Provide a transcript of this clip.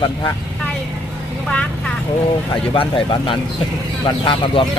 วันพระ ใช่อยู่บ้านค่ะ โอ้ขายอยู่บ้านไผ่บ้านมัน วันพระมารวม